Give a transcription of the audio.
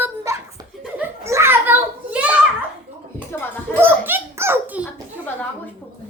Next level, yeah. 비켜봐, 나 할래. 꾸기 꾸기. 아, 비켜봐, 나 하고 싶어.